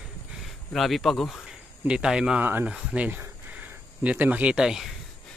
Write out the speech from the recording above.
Grabe pag oh. Hindi tayo dahil hindi tayo makita eh.